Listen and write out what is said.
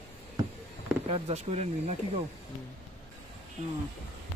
Adjust করে নিন না কি কেউ। হুম।